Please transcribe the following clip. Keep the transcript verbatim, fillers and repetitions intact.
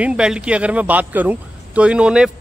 Green belt की अगर मैं बात करूं तो इन्होंने।